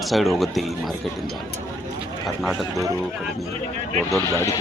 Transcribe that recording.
Side ಹೋಗುತ್ತೆ ಈ ಮಾರ್ಕೆಟಿಂದ. ಕರ್ನಾಟಕದವರು ಕಡಿಮೆ, ದೊಡ್ಡ ದೊಡ್ಡ ಗಾಡಿ.